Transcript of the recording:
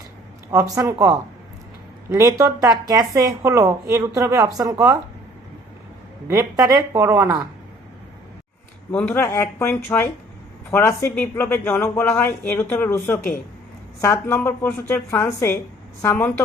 Option ক। লেতর the ক্যাশে হলো, এর উত্তর হবে অপশান ক, গ্রেপ্তারের পরোয়ানা। বন্ধুরা, 1.6, ফরাসি বিপ্লবের জনক বলা হয়, এর উত্তর হবে রুশোকে। 7 নম্বর প্রশ্ন হচ্ছে, ফ্রান্সে সামন্ত।